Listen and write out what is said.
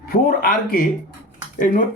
4RK এই।